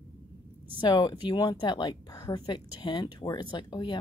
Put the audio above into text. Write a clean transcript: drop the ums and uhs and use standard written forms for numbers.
So if you want that like perfect tint where it's like, oh yeah,